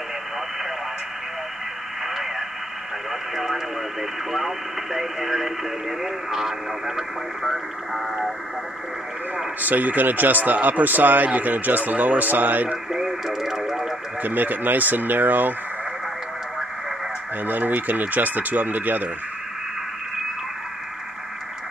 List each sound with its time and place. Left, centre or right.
3.1 s radio: centre
4.3 s speech: centre
9.6 s speech: right
12.9 s speech: centre
14.2 s speech: right
17.5 s speech: right